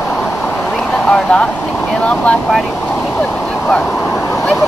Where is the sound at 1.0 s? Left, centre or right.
Centre.